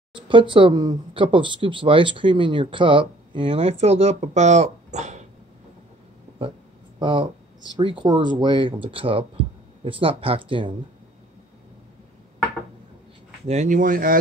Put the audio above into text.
Put some couple of scoops of ice cream in your cup, and I filled up about 3/4 away of the cup. It's not packed in. Then you want to add